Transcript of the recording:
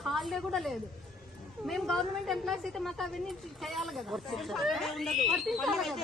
Holiday కూడా లేదు. మేము గవర్నమెంట్ ఎంప్లాయీస్ అయితే మాకు అవన్నీ చేయాలి కదా, వర్తించాలి కదా.